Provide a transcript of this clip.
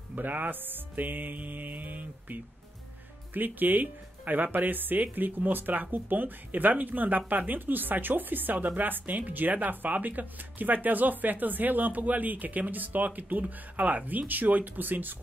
Brastemp. Cliquei, aí vai aparecer, clico mostrar cupom, e vai me mandar para dentro do site oficial da Brastemp, direto da fábrica, que vai ter as ofertas relâmpago ali, que é queima de estoque e tudo. Olha lá, 28% de desconto.